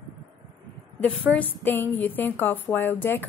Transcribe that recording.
The first thing you think of while decorating.